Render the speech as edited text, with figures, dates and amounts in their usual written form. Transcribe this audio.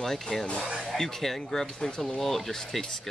You can grab things on the wall, it just takes skill.